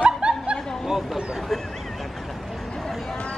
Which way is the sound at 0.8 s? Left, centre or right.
Centre.